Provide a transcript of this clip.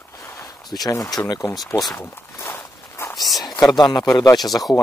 Звичайним човниковим способом. Карданна передача захована.